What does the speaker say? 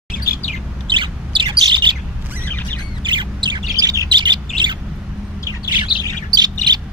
(no speech)